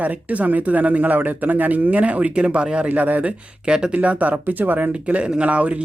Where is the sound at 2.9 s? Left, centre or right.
Right.